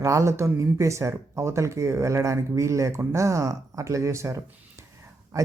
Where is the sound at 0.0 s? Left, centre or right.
Right.